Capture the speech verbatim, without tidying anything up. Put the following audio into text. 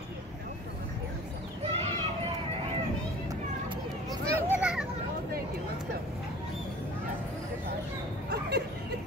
Oh, thank you. Let's go. Yeah, goodbye.